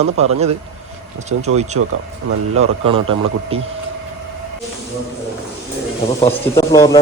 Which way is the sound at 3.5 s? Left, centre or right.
Centre.